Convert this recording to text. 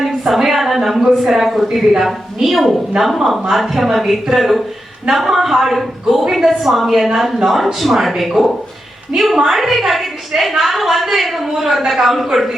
ನಿಮ್ ಸಮಯನ ನಮಗೋಸ್ಕರ ಕೊಟ್ಟಿದ್ದೀರಾ. ನೀವು ನಮ್ಮ ಮಾಧ್ಯಮ ಮಿತ್ರರು. ನಮ್ಮ ಹಾಡು ಗೋವಿಂದ ಸ್ವಾಮಿಯನ್ನ ಲಾಂಚ್ ಮಾಡಬೇಕು. ನೀವು ಮಾಡ್ಬೇಕಾಗಿದ್ದಿಷ್ಟೇ, ನಾನು 1, 2, 3 ಅಂತ ಕೌಂಟ್ ಕೊಡ್ತೀನಿ.